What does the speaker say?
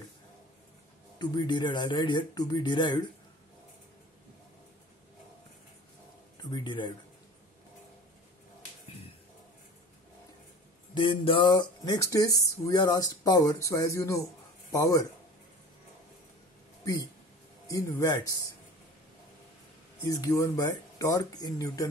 To be derived, I write here to be derived, to be derived. Then the next is we are asked power. So as you know, power P in watts is given by torque in Newton.